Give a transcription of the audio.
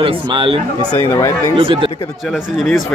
Smiling. He's saying the right things. Look at the jealousy in his face.